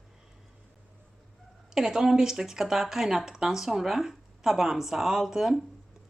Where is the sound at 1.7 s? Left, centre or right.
Centre.